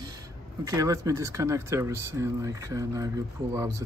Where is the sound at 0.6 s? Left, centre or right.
Centre.